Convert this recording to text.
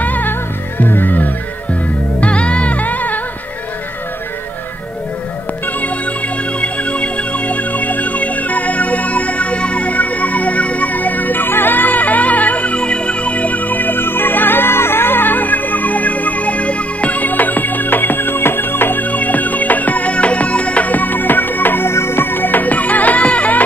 (no speech)